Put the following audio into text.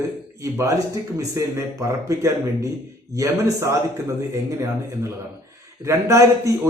ഈ ബാലിസ്റ്റിക് മിസൈലിനെ പറപ്പിക്കാൻ വേണ്ടി യമന് സാധിക്കുന്നത് എങ്ങനെയാണ് എന്നുള്ളതാണ്. 2001